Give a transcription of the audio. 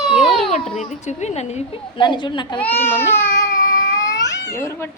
ఎవరు కొట్టరు ఇది? చూపి నన్ను, చూపి నన్ను, చూడు నా కళ్ళ మమ్మీ. ఎవరు కొట్టరు?